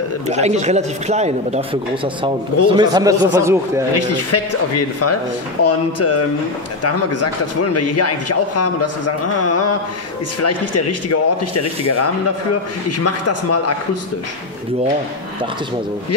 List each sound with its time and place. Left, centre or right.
0.3 s a man's voice: right
4.1 s a man's voice: left